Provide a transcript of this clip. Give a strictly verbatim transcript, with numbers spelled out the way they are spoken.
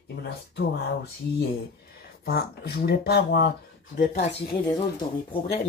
Il menace Thomas aussi, et... Enfin, je voulais pas, moi, je voulais pas attirer les autres dans mes problèmes.